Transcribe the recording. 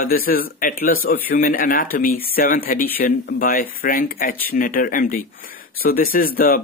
This is Atlas of Human Anatomy, 7th edition by Frank H. Netter, MD. So this is the